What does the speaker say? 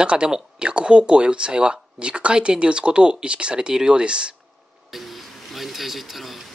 中でも逆方向へ打つ際は軸回転で打つことを意識されているようです。前に体重いったら。